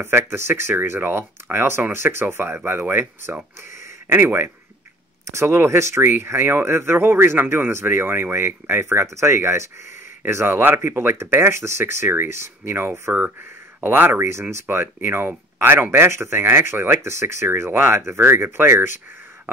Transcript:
Affect the 6 Series at all. I also own a 605, by the way. So anyway, so a little history. You know, the whole reason I'm doing this video anyway, I forgot to tell you guys, is a lot of people like to bash the 6 Series, you know, for a lot of reasons, but, you know, I don't bash the thing. I actually like the 6 Series a lot. They're very good players.